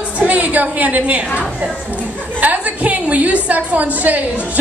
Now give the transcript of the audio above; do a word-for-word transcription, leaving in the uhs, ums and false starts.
To me go hand in hand. As a king, we use sex on stage.